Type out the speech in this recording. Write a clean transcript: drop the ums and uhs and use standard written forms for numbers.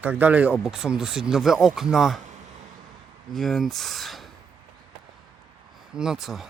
Tak dalej, obok są dosyć nowe okna, więc no co,